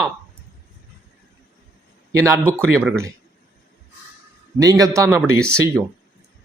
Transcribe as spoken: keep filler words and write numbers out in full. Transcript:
என் அன்புக்குரியவர்களே, நீங்கள் தான் நம்முடைய சீயோன்.